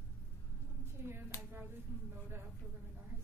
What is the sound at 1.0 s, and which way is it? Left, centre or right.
Speech, right.